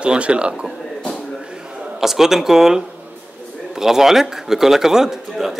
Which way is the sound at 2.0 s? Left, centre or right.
Centre.